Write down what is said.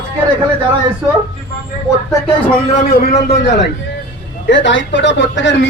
আজকের এখানে যারা এসো প্রত্যেককেই সংগ্রামী অভিনন্দন জানাই। এ দায়িত্বটা প্রত্যেকের।